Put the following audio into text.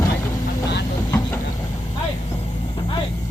อายุพันล้านโดนตีครับ ให้